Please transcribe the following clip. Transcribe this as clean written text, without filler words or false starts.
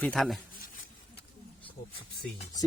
พี่ทัศน์เนี่ย 64